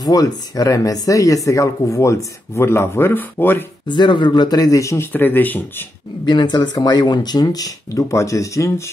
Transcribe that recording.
Volți RMS este egal cu volți vârf la vârf ori 0,3535. Bineînțeles că mai e un 5 după acest 5.